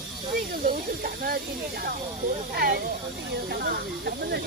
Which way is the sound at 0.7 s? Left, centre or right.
Right.